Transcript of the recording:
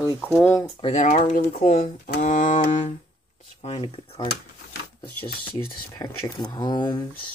Really cool, or that are really cool. Let's find a good card. Let's just use this Patrick Mahomes.